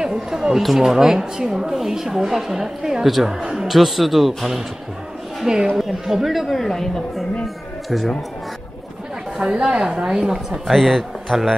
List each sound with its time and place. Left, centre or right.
0.0 s a woman's voice: centre
9.4 s speech: centre
10.7 s a woman's voice: centre